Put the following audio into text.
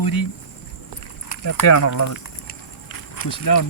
കൂരി ഒക്കെയാണുള്ളത്. കുശില.